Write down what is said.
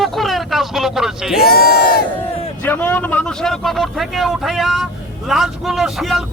কুকুরের কাজগুলো করেছে। যেমন মানুষের কবর থেকে উঠাইয়া লাশগুলো শিয়াল।